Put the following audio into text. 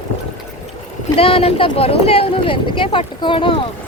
దానంత బరువు లేవు, నువ్వు ఎందుకే పట్టుకోవడం?